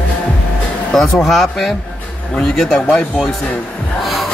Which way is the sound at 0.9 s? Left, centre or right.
Centre.